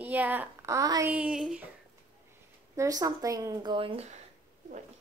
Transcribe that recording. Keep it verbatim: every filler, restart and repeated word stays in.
Yeah, I... There's something going... Wait.